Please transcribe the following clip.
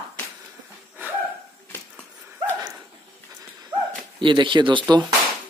ये देखिए दोस्तों।